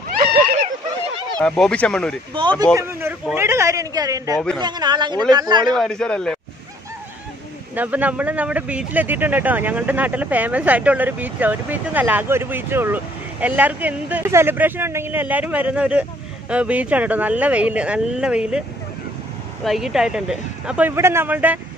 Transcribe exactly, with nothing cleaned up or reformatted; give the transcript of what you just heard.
ബോബി ചെമ്മണ്ണൂര്. ബോബി ചെമ്മണ്ണൂർ പുള്ളിയുടെ കാര്യം എനിക്കറിയണ്ട. ബോബി അങ്ങനെ ആളങ്ങനെ പൊളി പൊളി മനുഷ്യരല്ലേ. അപ്പൊ നമ്മള് നമ്മുടെ ബീച്ചിലെത്തിയിട്ടുണ്ട് കേട്ടോ. ഞങ്ങളുടെ നാട്ടിലെ ഫേമസ് ആയിട്ടുള്ളൊരു ബീച്ചാ. ഒരു ബീച്ചൊന്നല്ല, ആകെ ഒരു ബീച്ചേ ഉള്ളൂ. എല്ലാവർക്കും എന്ത് സെലിബ്രേഷൻ ഉണ്ടെങ്കിലും എല്ലാവരും വരുന്ന ഒരു ബീച്ചാണ് കേട്ടോ. നല്ല വെയില്, നല്ല വെയില്, വൈകിട്ടായിട്ടുണ്ട്. അപ്പൊ ഇവിടെ നമ്മളുടെ